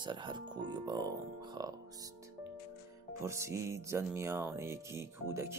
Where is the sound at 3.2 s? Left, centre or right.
Centre.